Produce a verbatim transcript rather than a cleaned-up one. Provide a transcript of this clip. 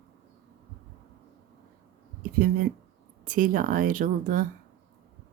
İpimin teli ayrıldı.